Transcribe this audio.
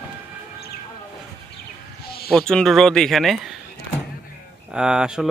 প্রচণ্ড রোদ এখানে। আসলে।